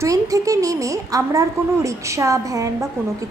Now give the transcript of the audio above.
Train থেকে নেমে আমরা আর কোনো রিক্সা, ভ্যান বা কোনো কিছু।